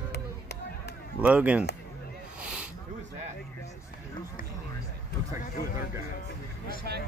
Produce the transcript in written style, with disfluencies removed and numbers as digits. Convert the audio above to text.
Logan. Who is that? Looks like two of their guys.